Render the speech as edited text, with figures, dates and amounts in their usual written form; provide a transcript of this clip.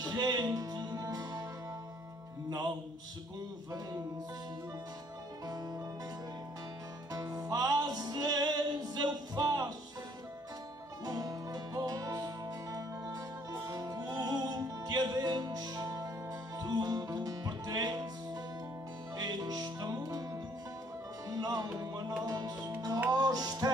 Gente não se convence. Fazes, eu faço o que posso, porque a Deus tudo pertence. Este mundo não é nosso. Nós.